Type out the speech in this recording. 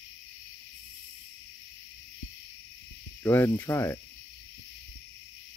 Go ahead and try it.